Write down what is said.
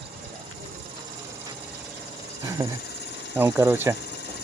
Там, короче.